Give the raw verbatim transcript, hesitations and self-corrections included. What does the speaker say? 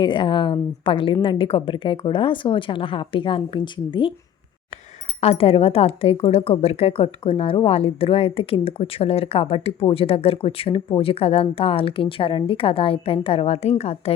పగిలిందండి కొబ్బరికాయ కూడా. సో చాలా హ్యాపీగా అనిపించింది. ఆ తర్వాత అత్తయ్య కూడా కొబ్బరికాయ కొట్టుకున్నారు. వాళ్ళిద్దరూ అయితే కింద కూర్చోలేరు కాబట్టి పూజ దగ్గర కూర్చొని పూజ కథ అంతా ఆలకించారండి. కథ అయిపోయిన తర్వాత ఇంకా అత్తయ్య.